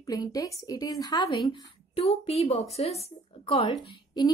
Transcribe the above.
Plain text. It is having two P boxes called.